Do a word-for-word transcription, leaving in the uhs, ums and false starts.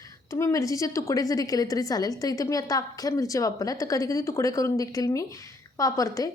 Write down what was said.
तुम्ही मिरचीचे तुकडे जरी केले तरी चालेल. तर इथे मी आता अख्ख्या मिरच्या वापरल्या, तर कधी कधी तुकडे करून देखील मी वापरते.